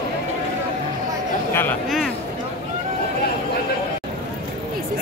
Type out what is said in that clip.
ଚାଲ।